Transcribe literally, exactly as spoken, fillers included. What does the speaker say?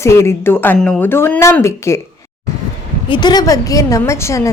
ಸೇರಿದ್ದು ಅನ್ನುವುದು ನಂಬಿಕೆ. ಇದರ ಬಗ್ಗೆ ನಮ್ಮ ಚಾನಲ್.